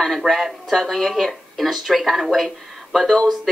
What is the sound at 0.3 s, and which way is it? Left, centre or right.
A woman's voice, centre.